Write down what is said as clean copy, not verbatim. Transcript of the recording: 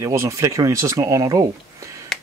It wasn't flickering, it's just not on at all.